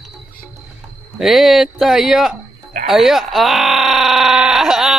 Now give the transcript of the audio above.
Eita, aí, ó. Aí, ó. Ah!